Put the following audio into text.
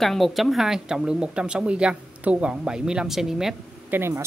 Cần 1.2, trọng lượng 160g, thu gọn 75 cm. Cái này mã.